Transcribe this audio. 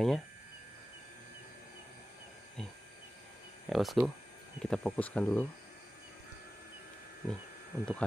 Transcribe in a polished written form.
Nih ya bosku, kita fokuskan dulu. Nih untuk.